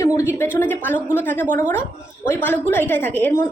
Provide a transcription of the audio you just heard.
মুরগির পেছনে যে পালকগুলো থাকে বড় বড়, ওই পালকগুলো এটাই থাকে। এর।